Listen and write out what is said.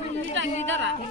ᱢᱤᱫᱴᱟᱝ ᱜᱤᱫᱟᱹᱨᱟᱜ᱾